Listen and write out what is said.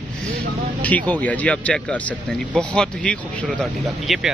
ठीक हो गया जी, आप चेक कर सकते हैं जी, बहुत ही खूबसूरत आर्टिकल ये।